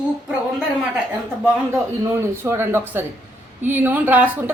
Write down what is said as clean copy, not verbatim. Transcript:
సూపర్గా ఉందన్నమాట. ఎంత బాగుందో ఈ నూనె చూడండి ఒకసారి. ఈ నూనె రాసుకుంటే.